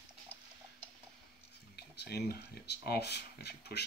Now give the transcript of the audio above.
I think it's in, it's off. If you push